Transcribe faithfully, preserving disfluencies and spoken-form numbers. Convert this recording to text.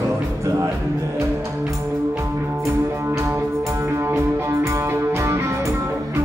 Далее.